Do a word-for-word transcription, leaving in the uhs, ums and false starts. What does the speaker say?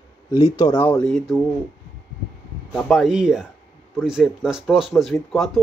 Litoral ali do, da Bahia. Por exemplo, nas próximas vinte e quatro